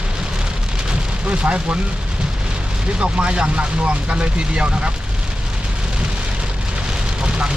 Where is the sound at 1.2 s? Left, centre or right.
Right.